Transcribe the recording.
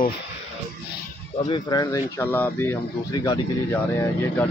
तो अभी फ्रेंड्स इंशाल्लाह अभी हम दूसरी गाड़ी के लिए जा रहे हैं। ये गाड़ी।